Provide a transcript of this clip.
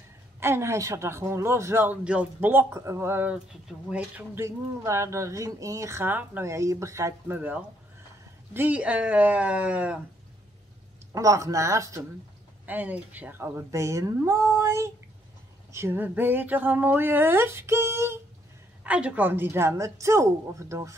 En hij zat daar gewoon los, wel dat blok, hoe heet zo'n ding, waar de riem in gaat. Nou ja, je begrijpt me wel. Die lag naast hem. En ik zeg, oh, wat ben je mooi. Ik zeg, wat ben je toch een mooie husky. En toen kwam die naar me toe. Of het nog